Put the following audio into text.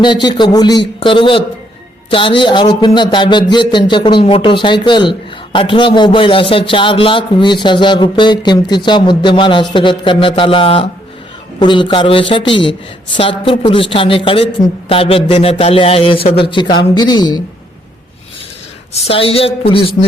गुन्ह्याची कबुली करवत चारही आरोपींना ताब्यात घेत त्यांच्याकडून मोटरसायकल, 18 मोबाईल असा 4,20,000 रुपये किमतीचा मुद्देमाल हस्तगत करण्यात आला. पुढील कारवाईसाठी सातपूर पोलीस ठाणेकडे ताब्यात देण्यात आले आहे. सदरची कामगिरी सहाय्यक पोलीस.